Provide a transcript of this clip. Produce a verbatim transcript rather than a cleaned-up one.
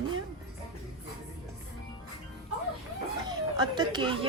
От такий.